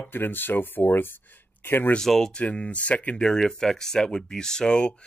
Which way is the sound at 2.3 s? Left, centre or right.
Left.